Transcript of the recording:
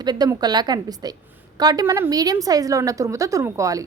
పెద్ద ముక్కల్లా కనిపిస్తాయి. కాబట్టి మనం మీడియం సైజులో ఉన్న తురుముతో తురుముకోవాలి.